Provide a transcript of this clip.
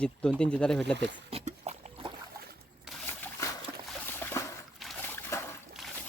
दोन तीन जितारे भेटले तेच.